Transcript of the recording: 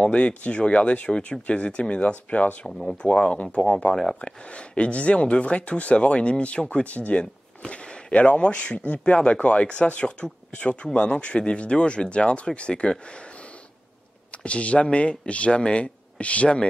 Demandé qui je regardais sur YouTube, quelles étaient mes inspirations, mais on pourra en parler après. Et il disait on devrait tous avoir une émission quotidienne. Et alors moi je suis hyper d'accord avec ça, surtout maintenant que je fais des vidéos, je vais te dire un truc, c'est que j'ai jamais, jamais, jamais